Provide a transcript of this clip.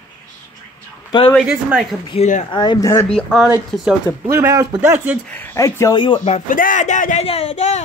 By the way, this is my computer. I'm gonna be on it to show to Blumhouse Productions and show you about.